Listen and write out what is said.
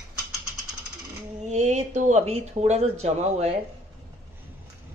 ये तो अभी थोड़ा सा जमा हुआ है।